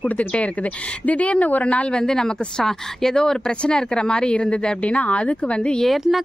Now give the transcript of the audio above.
கொடுத்துக்கிட்டே இருக்குது. திடீர்னு ஒரு நாள் வந்து நமக்கு ஏதோ ஒரு பிரச்சனை இருக்கிற மாதிரி இருந்தது அப்படின்னா அதுக்கு வந்து என்ன